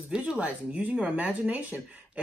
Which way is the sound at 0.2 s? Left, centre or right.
Right.